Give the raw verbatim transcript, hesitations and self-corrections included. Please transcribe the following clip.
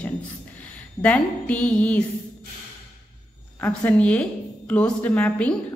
Then T is option A, closed mapping.